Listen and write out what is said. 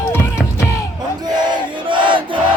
범죄.